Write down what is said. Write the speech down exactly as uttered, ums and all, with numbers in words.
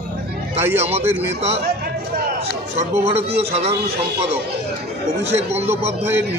তাই আমাদের নেতা সর্বভারতীয় সাধারণ সম্পাদক অভিষেক বন্দ্যোপাধ্যায়ের।